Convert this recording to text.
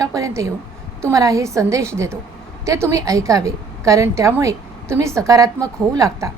तुमच्यापर्यंत येऊन तुम्हाला हे संदेश देतो, ते तुम्ही ऐकावे, कारण त्यामुळे तुम्ही सकारात्मक होऊ लागता.